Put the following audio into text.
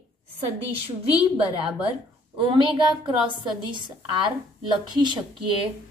સદિશ વી બરાબર omega cross સદિશ આર લખી શકીએ.